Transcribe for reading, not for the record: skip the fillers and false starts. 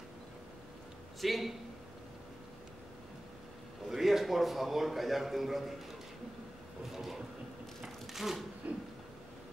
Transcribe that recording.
Sí. ¿Podrías, por favor, callarte un ratito? Por favor.